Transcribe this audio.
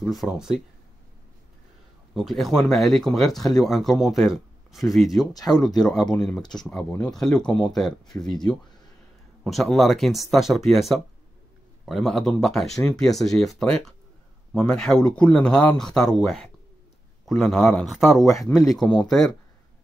بالفرنسي. Donc الاخوان، ما عليكم غير تخليو un commentaire في الفيديو، تحاولوا ديروا abonner ما كنتوش abonné، وتخليو commentaire في الفيديو. وان شاء الله راه كاين 16 pièce، وعلى ما أظن باقي 20 pièce جاية في الطريق. المهم نحاولوا كل نهار نختاروا واحد، كل نهار نختاروا واحد من les commentaires.